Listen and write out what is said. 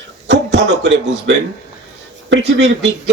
খুব ভালো করে বুঝবেন, পৃথিবীর বিজ্ঞান।